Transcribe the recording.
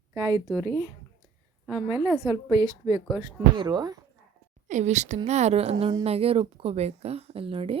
ಕಾಯಿ ತುರಿ, ಆಮೇಲೆ ಸ್ವಲ್ಪ ಎಷ್ಟು ಬೇಕೋ ಅಷ್ಟು ನೀರು, ಇವಿಷ್ಟನ್ನು ನುಣ್ಣಗೆ ರುಬ್ಕೋಬೇಕು. ಅಲ್ಲಿ ನೋಡಿ.